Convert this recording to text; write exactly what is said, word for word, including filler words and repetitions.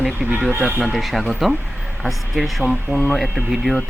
একটি ভিডিওতে আপনাদের স্বাগতম। আজকের সম্পূর্ণ একটা ভিডিওতে।